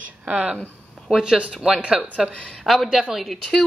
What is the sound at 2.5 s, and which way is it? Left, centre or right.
Speech, centre.